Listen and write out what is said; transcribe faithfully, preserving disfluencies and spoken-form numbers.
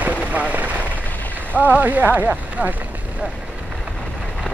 Oh, yeah, yeah. Nice.